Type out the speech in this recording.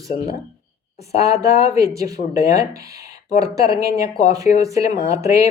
സാധാ veg food. ഞാൻ പുറത്തിറങ്ങി ഞാൻ കോഫി ഹൗസിൽ മാത്രമേ.